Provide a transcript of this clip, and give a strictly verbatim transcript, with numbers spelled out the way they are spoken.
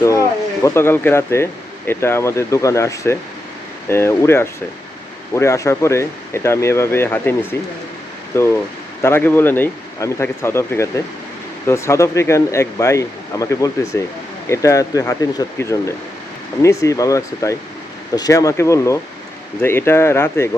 তো গতকালকে রাতে এটা আমাদের দোকানে আসছে, উড়ে আসছে। উড়ে আসার পরে এটা আমি এভাবে হাতে নিছি। তো তার আগে বলে নেই, আমি থাকি সাউথ আফ্রিকাতে। তো সাউথ আফ্রিকান এক ভাই আমাকে বলতেছে, এটা তুই হাতে নিস কি জন্যে? আমি নিছি, ভালো লাগছে তাই। তো সে আমাকে বলল যে এটা রাতে।